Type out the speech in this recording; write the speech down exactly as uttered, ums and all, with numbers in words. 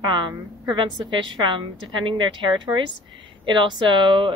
um, prevents the fish from defending their territories. It also